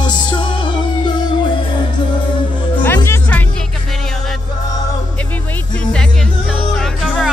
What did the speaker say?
I'm just trying to take a video. That's if you wait 2 seconds till the song's over,